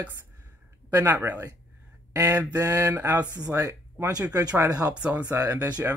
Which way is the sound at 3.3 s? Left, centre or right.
Right.